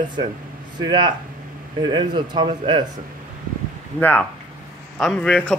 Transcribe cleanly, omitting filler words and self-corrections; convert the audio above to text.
Edison. See that? It ends with Thomas Edison. Now, I'm gonna read a couple.